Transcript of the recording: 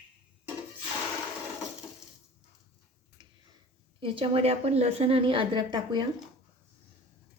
याच्यामध्ये आपण लसण आणि अद्रक टाकूया.